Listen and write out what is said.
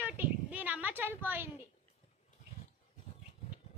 దీని అమ్మ చనిపోయింది.